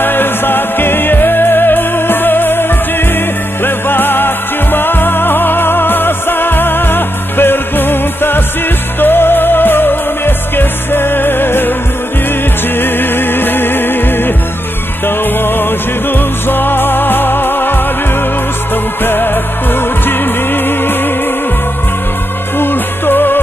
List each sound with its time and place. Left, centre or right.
0.0 s music: left
12.7 s music: left
19.0 s music: left
22.6 s music: left